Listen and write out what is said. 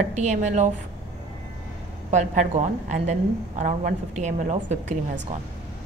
30 ml of pulp had gone and then around 150 ml of whipped cream has gone.